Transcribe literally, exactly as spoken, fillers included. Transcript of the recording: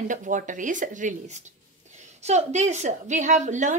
Water is released. So this we have learned.